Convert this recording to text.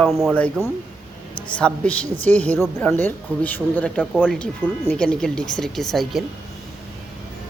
আসসালামু আলাইকুম। 26 ইঞ্চি হিরো ব্র্যান্ডের খুবই সুন্দর একটা quality full mechanical ডিস্কের একটি সাইকেল।